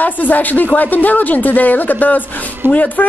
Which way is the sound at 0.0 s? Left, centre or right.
Left.